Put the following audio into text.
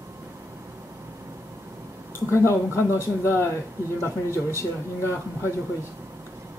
OK，那我们看到现在已经97%了，应该很快就会。